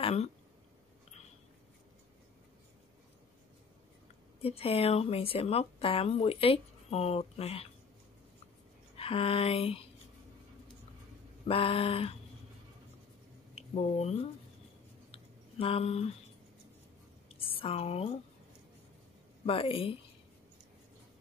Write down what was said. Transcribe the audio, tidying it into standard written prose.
Tiếp theo mình sẽ móc 8 mũi X, 1 này, 2, 3, 4, 5, 6, 7.